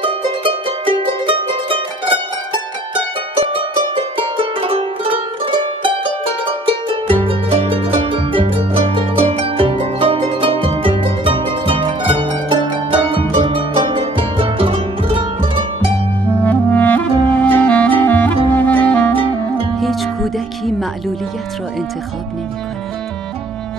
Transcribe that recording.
هیچ کودکی معلولیت را انتخاب نمی کند.